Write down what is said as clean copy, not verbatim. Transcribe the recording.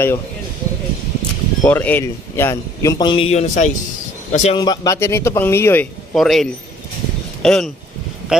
Kayo. 4L. Yan. Yung pang Mio na size. Kasi ang battery nito pang Mio eh. 4L. Ayun. Kaya